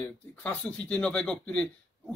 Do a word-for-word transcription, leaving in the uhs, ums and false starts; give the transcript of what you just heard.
kwasu fitynowego, który